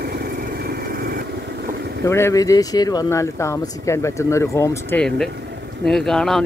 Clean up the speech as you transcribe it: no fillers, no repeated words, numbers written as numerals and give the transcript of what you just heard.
ഇവിടെ വിദേശീയർ വന്നാൽ താമസിക്കാൻ പറ്റുന്നൊരു ഹോം സ്റ്റേ ഉണ്ട്. നിങ്ങൾക്ക് കാണാം.